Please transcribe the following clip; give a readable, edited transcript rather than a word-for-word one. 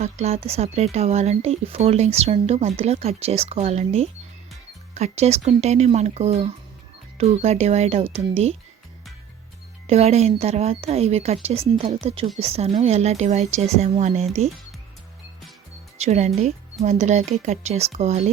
Cloth separate అవ్వాలంటే ఈ foldings రెండు మధ్యలో కట్ చేసుకోవాలండి. కట్ చేసుకుంటేనే మనకు టూగా డివైడ్ అవుతుంది. డివైడ్ అయిన తర్వాత ఇవి కట్ చేసిన తర్వాత చూపిస్తాను ఎలా డివైడ్ చేసాము అనేది. చూడండి, మధ్యలోకి కట్ చేసుకోవాలి.